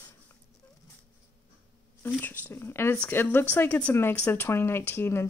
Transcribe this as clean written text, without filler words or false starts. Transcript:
Interesting. And it looks like it's a mix of 2019 and